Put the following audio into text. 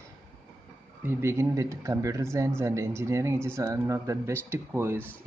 We begin with computer science and engineering, which is one of the best course.